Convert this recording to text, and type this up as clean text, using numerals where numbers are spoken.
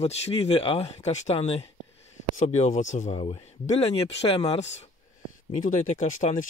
Nawet śliwy, a kasztany sobie owocowały. Byle nie przemarzł. Mi tutaj te kasztany w